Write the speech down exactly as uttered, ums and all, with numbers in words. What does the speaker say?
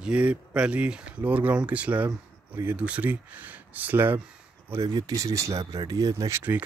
ये पहली lower ground की स्लैब और ये दूसरी स्लैब और अब ये तीसरी स्लैब रेडी है। Next week.